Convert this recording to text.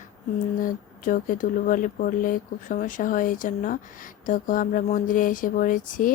চোখে ধুলোবালি পড়লে খুব সমস্যা হয়, এই জন্য। তখন আমরা মন্দিরে এসে পড়েছি।